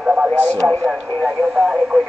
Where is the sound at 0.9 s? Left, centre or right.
Centre.